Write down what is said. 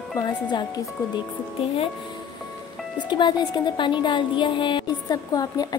वहाँ से जाके इसको देख सकते हैं। उसके बाद में इसके अंदर पानी डाल दिया है। इस सब को आपने।